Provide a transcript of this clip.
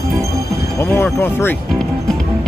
One more, come on, 3.